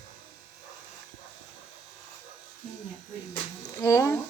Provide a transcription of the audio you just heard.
О.